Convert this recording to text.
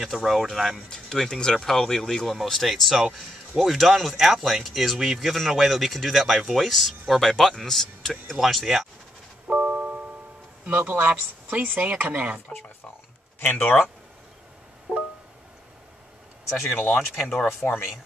At the road, and I'm doing things that are probably illegal in most states. So what we've done with AppLink is we've given a way that we can do that by voice or by buttons to launch the app. Mobile apps, please say a command. Watch my phone. Pandora. It's actually going to launch Pandora for me.